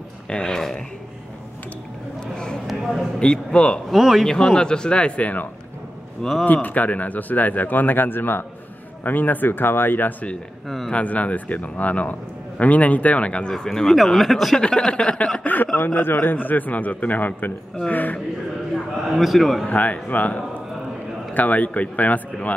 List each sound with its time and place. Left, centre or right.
0.3 s speech: centre
2.3 s a sound: centre
2.6 s a sound: centre
3.2 s speech: centre
3.9 s a man's voice: centre
4.3 s a man's voice: centre; by 10.1 s left
10.9 s a man's voice: left
13.5 s speech: centre
14.6 s speech: centre
15.4 s a man's voice: left
19.1 s a man's voice: centre
19.7 s a man's voice: left